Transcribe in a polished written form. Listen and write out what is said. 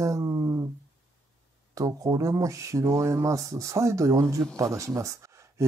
これも拾えます。再度40%出します。